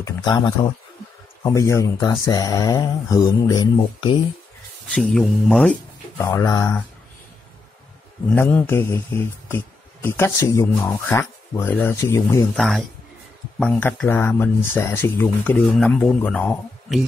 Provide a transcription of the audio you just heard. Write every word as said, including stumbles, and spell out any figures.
Chúng ta mà thôi. Còn bây giờ chúng ta sẽ hướng đến một cái sử dụng mới, đó là nâng cái cái, cái, cái, cái cách sử dụng nó khác với là sử dụng hiện tại, bằng cách là mình sẽ sử dụng cái đường năm vôn của nó đi.